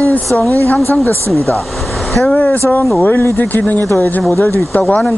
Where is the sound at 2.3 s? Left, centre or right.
Left.